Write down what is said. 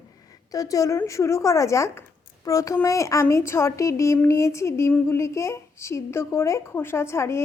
তো চলুন শুরু করা যাক। প্রথমেই আমি 6টি ডিম নিয়েছি। ডিমগুলিকে সিদ্ধ করে খোসা ছাড়িয়ে।